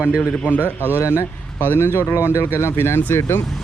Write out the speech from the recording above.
വണ്ടികൾ ഇരിപ്പുണ്ട്. അതുപോലെ തന്നെ 15 തൊട്ടുള്ള വണ്ടികൾക്കെല്ലാം ഫിനാൻസ് കിട്ടും.